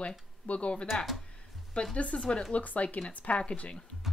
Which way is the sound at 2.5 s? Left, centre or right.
Left.